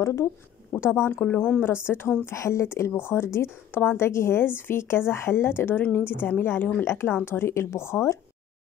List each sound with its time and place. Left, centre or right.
0.0 s speech: left
1.2 s speech: left
2.2 s speech: left